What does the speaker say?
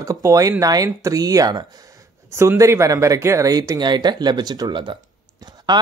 0.93 ആണ് സുന്ദരി പരമ്പരയ്ക്ക് റേറ്റിംഗ് ആയിട്ട് ലഭിച്ചിട്ടുള്ളത്.